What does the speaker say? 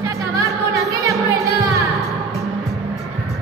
Acabar con aquella crueldad.